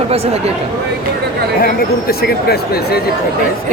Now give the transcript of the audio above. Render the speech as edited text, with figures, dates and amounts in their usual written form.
পাইছে নাকি এটা? হ্যাঁ, আমরা গরুতে সেকেন্ড প্রাইজ পেয়েছি, এই যে প্রাইজ।